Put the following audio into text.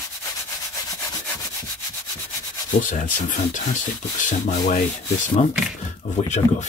Also had some fantastic books sent my way this month, of which I've got a